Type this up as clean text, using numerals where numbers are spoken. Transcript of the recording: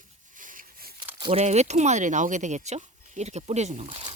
올해 외통마늘이 나오게 되겠죠? 이렇게 뿌려주는 거예요.